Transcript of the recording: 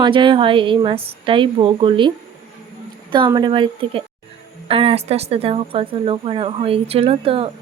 মজাই হয় এই মাসটাই ভোগলি। তো আমাদের বাড়ির থেকে আর আস্তে আস্তে দেখো কত লোক হয়ে গেছিলো। তো।